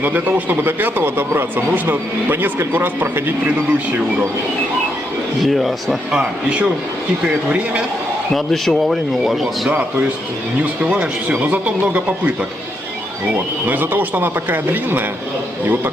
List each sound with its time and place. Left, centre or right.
0.0 s speech: right
5.4 s speech: centre
8.4 s speech: centre
10.6 s speech: right
13.7 s speech: right